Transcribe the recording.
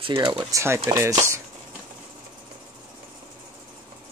Figure out what type it is.